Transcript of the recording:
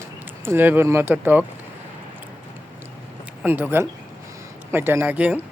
লেবুর মতো টক দোকান। এটা নাকি।